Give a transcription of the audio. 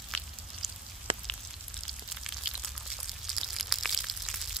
(no speech)